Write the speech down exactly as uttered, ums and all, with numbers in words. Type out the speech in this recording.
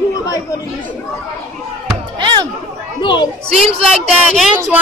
Who am I gonna use? Him. No. Seems like that Antoine.